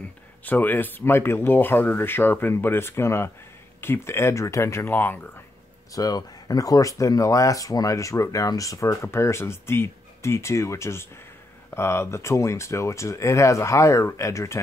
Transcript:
So it might be a little harder to sharpen, but it's gonna keep the edge retention longer. So, and of course, then the last one I just wrote down just for comparison is D2, which is the tooling steel, which is, it has a higher edge retention.